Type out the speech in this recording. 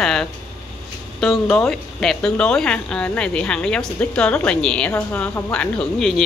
Là tương đối đẹp, tương đối ha. Cái này thì Hằng cái dấu sticker rất là nhẹ thôi, không có ảnh hưởng gì nhiều.